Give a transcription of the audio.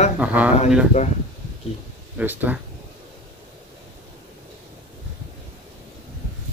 Ajá, mira. Está. Aquí. Esta.